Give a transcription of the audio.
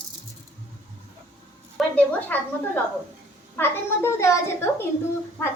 এবার দেবো স্বাদ মতো লবণ। ভাতের মধ্যেও দেওয়া যেত, কিন্তু ভাত।